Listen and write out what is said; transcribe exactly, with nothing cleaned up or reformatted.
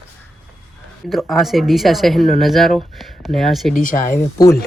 મિત્રો, આ છે ડીસા શહેરનો નજારો અને આ છે ડીસા હાઈવે પુલ.